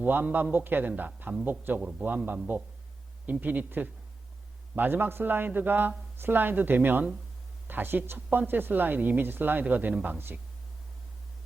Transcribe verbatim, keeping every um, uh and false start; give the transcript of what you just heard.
무한반복해야 된다. 반복적으로 무한반복. Infinite. 마지막 슬라이드가 슬라이드 되면 다시 첫 번째 슬라이드, 이미지 슬라이드가 되는 방식.